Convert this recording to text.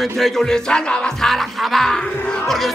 Entre yo le salvaba hasta la cama. Porque